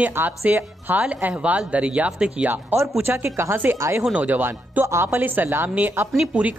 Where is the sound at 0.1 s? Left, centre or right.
Right; by 2.5 s centre.